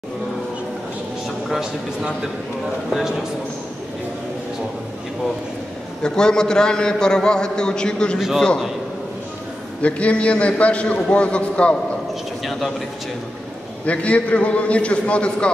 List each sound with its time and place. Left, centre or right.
1.5 s a man's voice: centre
6.0 s a man's voice: centre
9.8 s a man's voice: left
12.4 s a sound: centre
13.8 s a man's voice: left